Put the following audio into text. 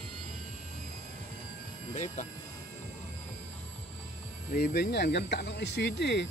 Ang bait ah. Raven yan. Ganda ng SCG.